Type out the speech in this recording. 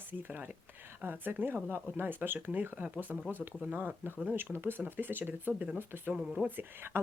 Свій Феррарі. Ця книга була одна із перших книг по саморозвитку. Вона, на хвилиночку, написана в 1997 році.